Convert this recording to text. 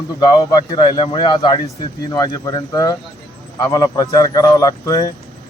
परंतु गावं बाकी राहिल्यामुळे आज 2:30 ते 3 वाजेपर्यंत आम्हाला प्रचार करावा लागतोय.